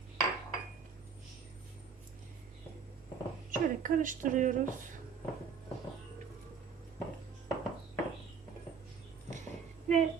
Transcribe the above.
Şöyle karıştırıyoruz. Ve